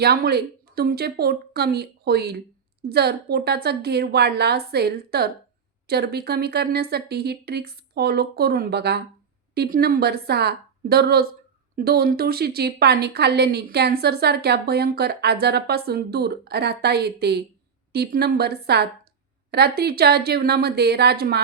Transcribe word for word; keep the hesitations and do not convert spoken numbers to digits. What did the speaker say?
यामुळे तुमचे पोट कमी होईल. जर पोटाचा घेर वाढला असेल तर चरबी कमी करण्यासाठी ही ट्रिक्स फॉलो करून बघा. टीप नंबर सहा, दररोज दोन तुळशीची पाने खाल्ल्याने कॅन्सरसारख्या भयंकर आजारापासून दूर राहता येते. टीप नंबर सात, रात्रीच्या जेवणामध्ये राजमा.